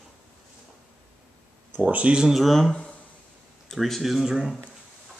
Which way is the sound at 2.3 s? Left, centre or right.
Centre.